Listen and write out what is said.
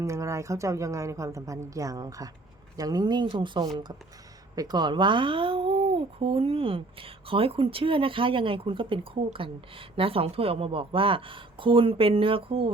อย่างไรเขาจะเอายังไงในความสัมพันธ์ยังค่ะ อย่างนิ่งๆ ทรงๆกับ ไปก่อนว้าว คุณ ขอให้คุณเชื่อนะคะ ยังไงคุณก็เป็นคู่กันนะสองถ้วยออกมาบอกว่า คุณเป็นเนื้อคู่